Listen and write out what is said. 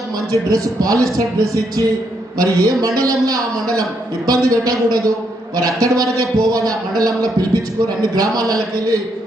మంచి dress, polyester dress ఇచ్చి మరి ఏ మండలంలో ఆ మండలం ఇబ్బంది పెట్టకూడదు, మరి అక్కడి వరకే పోవాలి. ఆ మండలంలో పిలిపించుకొని అన్ని గ్రామాలకి వెళ్ళి.